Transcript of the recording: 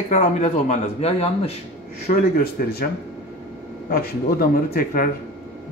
Tekrar ameliyat olman lazım. Ya yanlış. Şöyle göstereceğim. Bak şimdi o damarı tekrar.